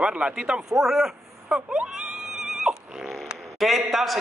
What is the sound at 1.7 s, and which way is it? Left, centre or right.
Speech, centre.